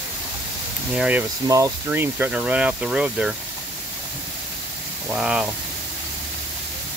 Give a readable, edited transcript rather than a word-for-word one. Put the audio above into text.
There you have a small stream starting to run out the road there. Wow.